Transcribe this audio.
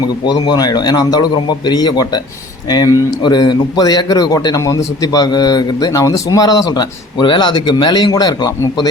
நமக்கு போதும் போதும் ஆகிடும். ஏன்னா அந்த அளவுக்கு ரொம்ப பெரிய கோட்டை. ஒரு 30 ஏக்கர் கோட்டை நம்ம வந்து சுற்றி பார்க்கறது நான் வந்து சுமாராக தான் சொல்கிறேன். ஒரு வேளை அதுக்கு மேலேயும் கூட இருக்கலாம். 30.